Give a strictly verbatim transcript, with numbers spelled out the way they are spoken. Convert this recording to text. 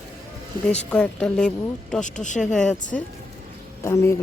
বেশ কয়েকটা লেবু টসটসে হয়ে আছে, তা আমি।